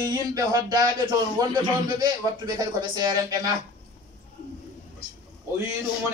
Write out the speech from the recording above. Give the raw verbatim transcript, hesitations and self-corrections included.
Yimɓe hoddaɓe toon wonɓe toon ɓe ɓe wattuɓe kadi koɓe seerenɓe ma. O wi ɗum woni.